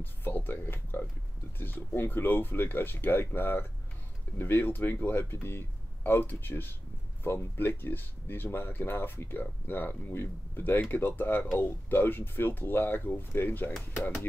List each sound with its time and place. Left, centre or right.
0.0 s speech: left